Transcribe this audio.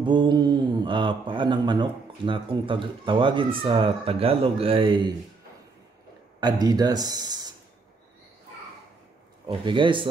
Adobong paa ng manok na kung tawagin sa Tagalog ay Adidas. Okay guys,